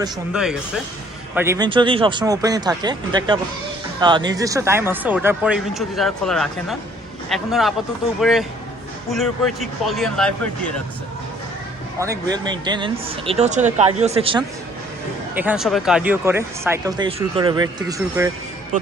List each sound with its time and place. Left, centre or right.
1.4 s speech: centre
12.3 s speech: centre
15.4 s speech: centre